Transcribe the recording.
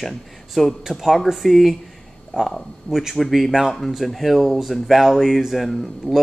So topography, which would be mountains and hills and valleys and